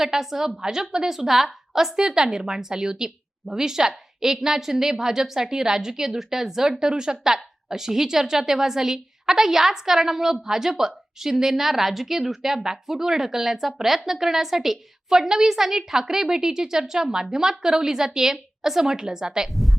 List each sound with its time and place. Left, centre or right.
0.0 s a woman's voice: centre